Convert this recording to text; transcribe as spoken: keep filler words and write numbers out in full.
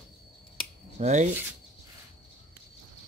Đấy.